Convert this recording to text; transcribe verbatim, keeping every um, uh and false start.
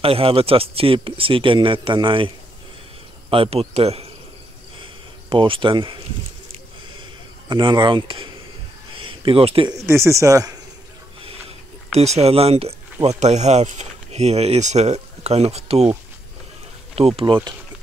I have a just cheap chicken net and I I put the post and, and around, because the, this is a this uh, land what I have here is a kind of two two plot.